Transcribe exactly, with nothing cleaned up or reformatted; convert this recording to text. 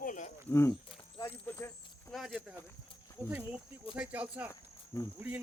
না। হুম। রাজীব বলছে না যেতে হবে, কোথায় মূর্তি কোথায় চালসা ঘুরিয়ে।